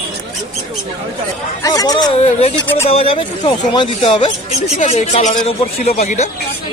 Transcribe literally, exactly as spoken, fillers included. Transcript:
হ্যাঁ, বড় রেডি করে দেওয়া যাবে, একটু সময় দিতে হবে, ঠিক আছে। এই কালারের ওপর ছিল পাখিটা।